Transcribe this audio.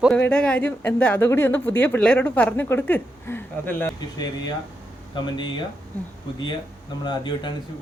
ഇവയുടെ കാര്യം എന്താ, അതുകൂടി ഒന്ന് പുതിയ പിള്ളേരോട് പറഞ്ഞു കൊടുക്ക്. അതെല്ലാം ഷെയർ ചെയ്യുക, കമൻറ്റ് ചെയ്യുക. പുതിയ നമ്മൾ ആദ്യമായിട്ടാണ്.